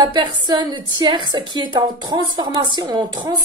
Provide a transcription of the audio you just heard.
La personne tierce qui est en transformation, en